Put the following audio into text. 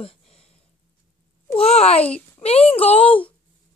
Why? Mangle!